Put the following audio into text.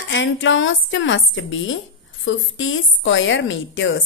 Enclosed must be 50 square meters.